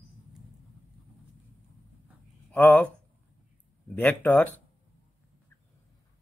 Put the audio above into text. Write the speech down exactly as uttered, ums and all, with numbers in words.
Of vectors.